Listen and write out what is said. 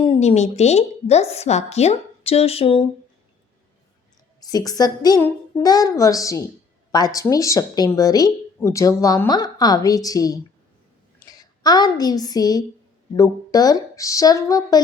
નિમિત્તે 10 વાક્ય જોશું. શિક્ષક દિન દર વર્ષે 5મી સપ્ટેમ્બરે ઉજવવામાં આવે છે. આ દિવસે ડૉક્ટર સર્વપલ્લી.